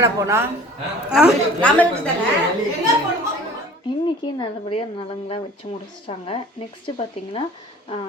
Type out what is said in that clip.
போனோம் நம்ம வீட்டுக்கு தானே. இன்றைக்கி நல்லபடியாக நலங்குலாம் வச்சு முடிச்சிட்டாங்க. நெக்ஸ்ட்டு பார்த்திங்கன்னா.